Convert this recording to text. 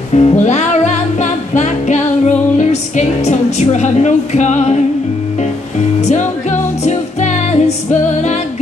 Well, I ride my bike, I roller skate, don't drive no car. Don't go too fast, but I